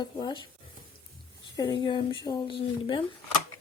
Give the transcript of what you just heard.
Var. Şöyle görmüş olduğunuz gibi.